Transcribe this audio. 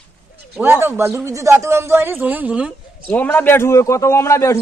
ઓય, તો બધું બીજું દાતું એમ તો આની ઝુણું ઝુણું. હમણાં બેઠું હોય કો તો હમણાં બેઠું.